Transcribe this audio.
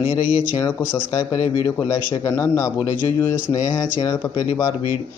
बने रहिए, चैनल को सब्सक्राइब करें, वीडियो को लाइक शेयर करना ना भूलें। जो यूजर्स नए हैं चैनल पर पहली बार।